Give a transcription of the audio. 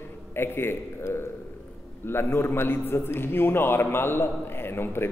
È che la normalizzazione, il new normal non prevede.